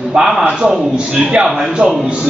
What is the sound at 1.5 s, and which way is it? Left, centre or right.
Speech, centre.